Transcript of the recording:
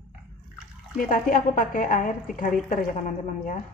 Ini tadi aku pakai air 3 liter ya teman-teman ya.